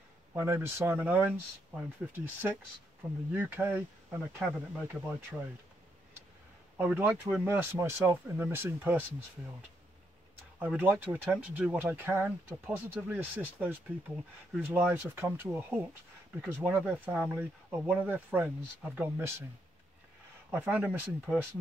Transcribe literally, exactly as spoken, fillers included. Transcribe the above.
My name is Simon Owens. I am fifty-six, from the U K and a cabinet maker by trade. I would like to immerse myself in the missing persons field. I would like to attempt to do what I can to positively assist those people whose lives have come to a halt because one of their family or one of their friends have gone missing. I found a missing person.